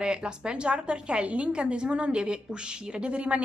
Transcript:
La spell jar perché l'incantesimo non deve uscire, deve rimanere.